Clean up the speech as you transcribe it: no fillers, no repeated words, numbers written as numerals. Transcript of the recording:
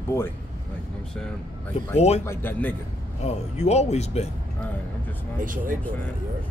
Boy. Like, you know what I'm saying? Like, the boy? Like that nigga. Oh, you always been. All right, I'm just Make sure they do that, you heard?